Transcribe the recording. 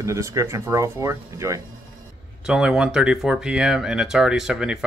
In the description for all four. Enjoy. It's only 1:34 p.m. and it's already 75.